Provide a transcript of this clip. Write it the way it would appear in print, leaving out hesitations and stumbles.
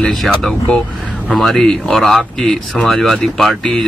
अखिलेश यादव को हमारी और आपकी समाजवादी पार्टी।